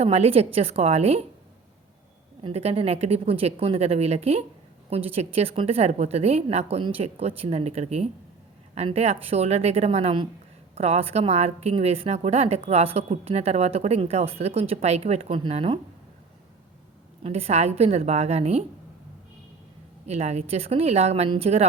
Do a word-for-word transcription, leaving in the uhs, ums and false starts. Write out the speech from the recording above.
మళ్ళీ చెక్ చేసుకోవాలి, ఎందుకంటే నెక్ డీప్ కొంచెం ఎక్కువ ఉంది కదా వీళ్ళకి, కొంచెం చెక్ చేసుకుంటే సరిపోతుంది. నాకు కొంచెం ఎక్కువ వచ్చిందండి ఇక్కడికి. అంటే ఆ షోల్డర్ దగ్గర మనం క్రాస్గా మార్కింగ్ వేసినా కూడా, అంటే క్రాస్గా కుట్టిన తర్వాత కూడా ఇంకా వస్తుంది. కొంచెం పైకి పెట్టుకుంటున్నాను, అంటే సాగిపోయింది అది బాగానే. ఇలాగ ఇచ్చేసుకుని ఇలాగ మంచిగా.